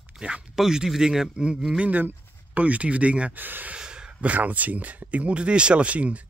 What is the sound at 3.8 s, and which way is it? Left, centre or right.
Gasp, right.